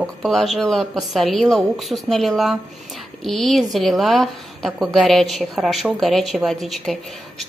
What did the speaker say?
Положила, посолила, уксус налила и залила такой горячей, хорошо горячей водичкой.